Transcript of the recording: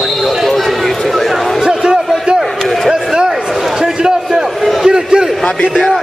When he uploads on YouTube later on. Chest it up right there. That's nice. Change it up now. Get it, get it. Might be bad.